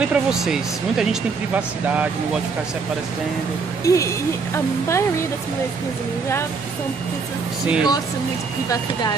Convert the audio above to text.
Falei pra vocês, muita gente tem privacidade, não gosta de ficar se aparecendo. E a maioria das mulheres que nós já são pessoas que gostam muito de privacidade.